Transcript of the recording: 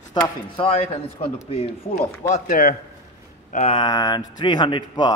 Stuff inside, and it's going to be full of water and 300 bar.